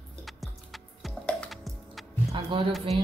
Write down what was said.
Agora eu venho